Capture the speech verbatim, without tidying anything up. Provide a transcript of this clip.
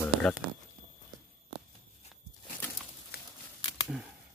Berat.